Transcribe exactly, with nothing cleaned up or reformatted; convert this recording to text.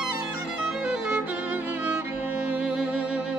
(no speech)